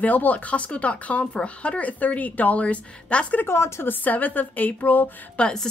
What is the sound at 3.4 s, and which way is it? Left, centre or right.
Speech, left.